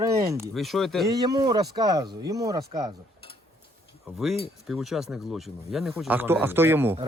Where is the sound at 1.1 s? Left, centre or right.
Centre.